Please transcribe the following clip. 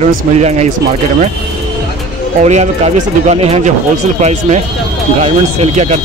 मिल जाएंगे इस मार्केट में। और यहाँ पे काफ़ी सी दुकानें हैं जो होलसेल प्राइस में गारमेंट्स सेल किया करते।